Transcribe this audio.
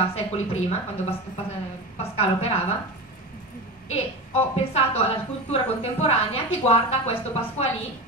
Secoli prima, quando Pascal operava, e ho pensato alla cultura contemporanea che guarda questo Pasqualì.